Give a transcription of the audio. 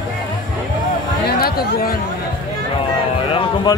È andato buono. No, con.